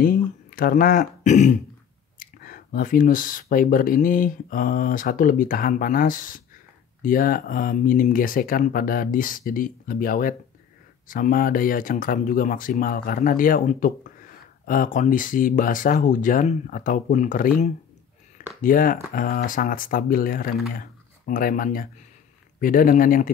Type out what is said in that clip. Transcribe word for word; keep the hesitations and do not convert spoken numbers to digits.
Karena Lavinus Fiber ini eh, satu lebih tahan panas, dia eh, minim gesekan pada disc, jadi lebih awet, sama daya cengkram juga maksimal karena dia untuk eh, kondisi basah, hujan ataupun kering dia eh, sangat stabil ya remnya, pengeremannya. Beda dengan yang